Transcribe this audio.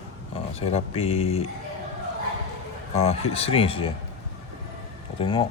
Saya lapik heat shrink je. Kita tengok.